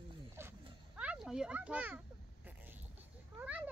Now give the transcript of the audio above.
یه.